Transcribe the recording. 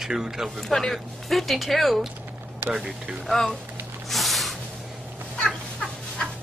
Tell me 20, 52. 32. Oh.